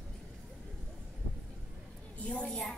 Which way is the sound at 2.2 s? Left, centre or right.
Left.